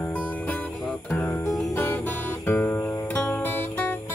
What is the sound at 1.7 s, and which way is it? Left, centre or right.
Music, left.